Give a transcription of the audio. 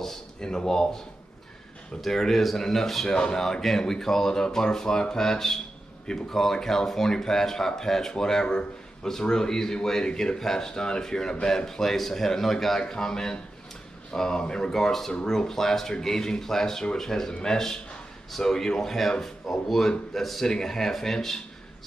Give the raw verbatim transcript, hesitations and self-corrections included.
In the walls. But there it is in a nutshell. Now again, we call it a butterfly patch. People call it California patch, hot patch, whatever. But it's a real easy way to get a patch done if you're in a bad place. I had another guy comment um, in regards to real plaster, gauging plaster, which has a mesh, so you don't have a wood that's sitting a half inch.